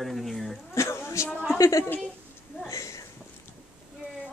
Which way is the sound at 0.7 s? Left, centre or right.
Left.